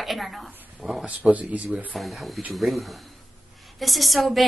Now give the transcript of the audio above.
In or not. Well, I suppose the easy way to find out would be to ring her. This is so big.